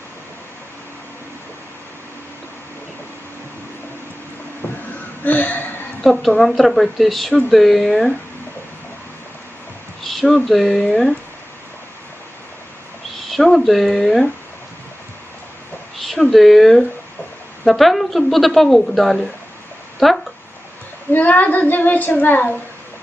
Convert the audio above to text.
Тобто нам треба йти сюди, сюди, сюди, сюди. Напевно, тут буде павук далі. Так? Не треба дивитися вверх.